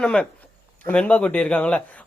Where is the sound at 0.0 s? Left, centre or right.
Centre.